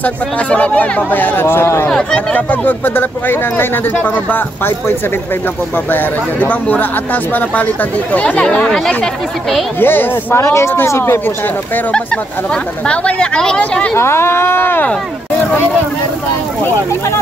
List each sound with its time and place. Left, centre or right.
0.0 s speech: left
1.9 s speech: centre
2.3 s speech: left
5.9 s speech: left
8.5 s speech: centre
9.8 s speech: left
10.4 s speech: left
12.8 s speech: centre
13.9 s speech: left